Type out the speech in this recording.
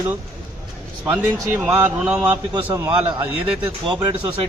స్పందించి మా రుణమాఫీ కోసం మా ఏదైతే కోఆపరేటివ్ సొసైటీ.